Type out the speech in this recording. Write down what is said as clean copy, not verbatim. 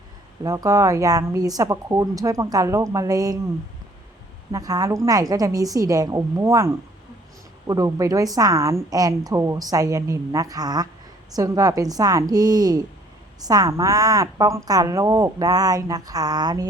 แล้วก็ยังมีสรรพคุณช่วยป้องกันโรคมะเร็ง นะคะ ลูกไหนก็จะมีสีแดงอมม่วง อุดมไปด้วยสารแอนโทไซยานินนะคะ ซึ่งก็เป็นสารที่ สามารถป้องกันโรคได้นะคะนี่